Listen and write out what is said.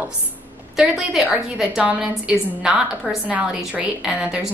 Thirdly, they argue that dominance is not a personality trait and that there's